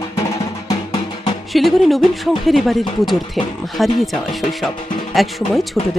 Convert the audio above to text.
শিলিগুড়ি নবীন সংঘের এবারের পুজোর থিম হারিয়ে যাওয়া শৈশব। একসময় ছোটদের।